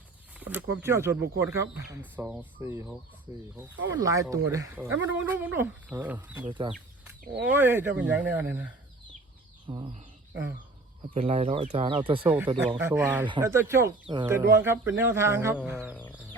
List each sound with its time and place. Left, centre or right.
0.3 s speech: centre
6.5 s speech: centre
7.5 s speech: centre
9.6 s speech: right
11.1 s speech: right
12.7 s speech: centre